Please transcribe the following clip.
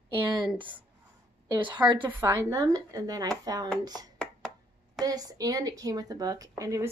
And it was hard to find them, and then I found this, and it came with a book, and it was